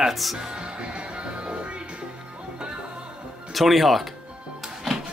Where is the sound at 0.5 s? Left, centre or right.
Right.